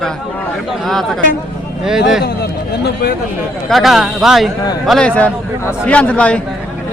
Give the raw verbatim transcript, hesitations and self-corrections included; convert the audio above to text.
আচ্ছা কাকা। এই যে কাকা ভাই ভালো আছেন? কি আনছেন ভাই?